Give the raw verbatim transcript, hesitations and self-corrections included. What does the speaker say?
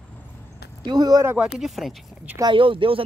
E o Rio Araguaia aqui de frente. De cá eu, Deus é.